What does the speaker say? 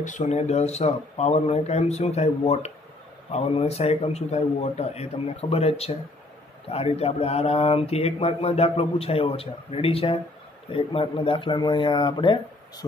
110. પાવરનો એકમ શું થાય? વોટ. પાવરનો એસઆઈ એકમ શું થાય? વોટ. એ તમને ખબર જ છે. તો આ રીતે આપણે આરામથી એક માર્કમાં દાખલો પૂછાય એવો છે. રેડી છે? તો એક માર્કના દાખલાનું અહીંયા આપણે.